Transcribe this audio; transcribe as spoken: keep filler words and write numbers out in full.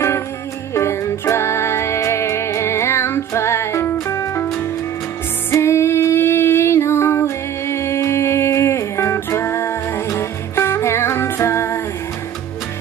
And try and try. Say no way and try and try.